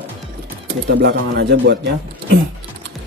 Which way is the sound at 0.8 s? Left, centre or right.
Right.